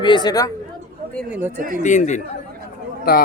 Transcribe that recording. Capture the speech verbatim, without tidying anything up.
বিয়েছে এটা? তিন দিন হচ্ছে। তিন দিন। তা।